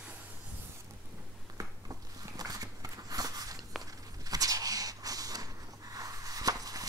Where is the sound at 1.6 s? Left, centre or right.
Right.